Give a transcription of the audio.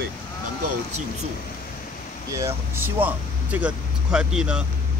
能够进驻，也希望这个块地呢。